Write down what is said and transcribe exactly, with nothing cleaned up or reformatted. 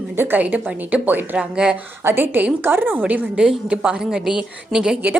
வந்து கைது பண்ணிட்டு போயிடுறாங்க. அதே டைம் கருணா ஓடி வந்து, இங்க பாருங்கடி, நீங்க எதை